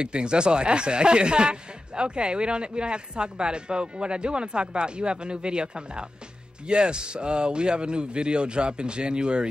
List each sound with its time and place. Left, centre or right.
0.0 s speech: right